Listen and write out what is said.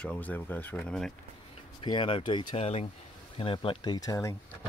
Controls there, we'll go through in a minute. Piano detailing, piano black detailing.